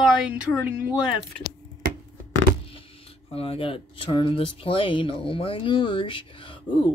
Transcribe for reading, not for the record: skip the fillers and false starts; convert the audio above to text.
Flying, turning left. Hold on, I gotta turn this plane. Oh my gosh. Ooh.